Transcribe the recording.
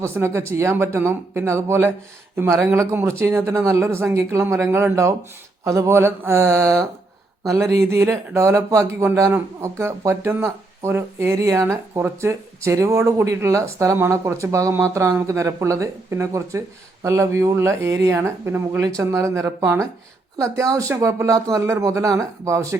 പർപ്പസിനൊക്കെ ചെയ്യാൻ പറ്റുന്നു. പിന്നെ അതുപോലെ ഈ മരങ്ങളൊക്കെ മുറിച്ച് കഴിഞ്ഞാൽ തന്നെ നല്ലൊരു സംഖ്യക്കുള്ള മരങ്ങളുണ്ടാവും. അതുപോലെ നല്ല രീതിയിൽ ഡെവലപ്പാക്കി കൊണ്ടുവരാനും ഒക്കെ പറ്റുന്ന ഒരു ഏരിയയാണ്. കുറച്ച് ചെരിവോട് കൂടിയിട്ടുള്ള സ്ഥലമാണ്. കുറച്ച് ഭാഗം മാത്രമാണ് നമുക്ക് നിരപ്പുള്ളത്. പിന്നെ കുറച്ച് നല്ല വ്യൂ ഉള്ള ഏരിയയാണ്. പിന്നെ മുകളിൽ ചെന്നാൽ നിരപ്പാണ്. നല്ല അത്യാവശ്യം കുഴപ്പമില്ലാത്ത നല്ലൊരു മുതലാണ്. അപ്പോൾ ആവശ്യം.